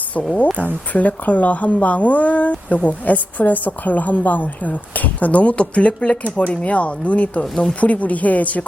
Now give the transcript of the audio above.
일단 블랙 컬러 한 방울, 요거 에스프레소 컬러 한 방울 이렇게. 너무 또 블랙 블랙해버리면 눈이 또 너무 부리부리해질.